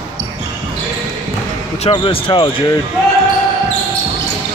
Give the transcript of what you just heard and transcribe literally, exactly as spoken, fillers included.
Watch out for this towel, Jared.